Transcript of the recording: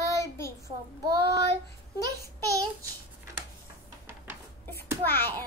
B for ball. Next page. Square.